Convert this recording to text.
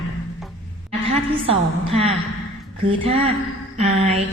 ท่าที่สองค่ะ คือท่า eye.